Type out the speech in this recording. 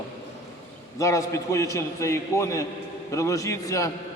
Зараз, підходячи до цієї ікони, приложіться.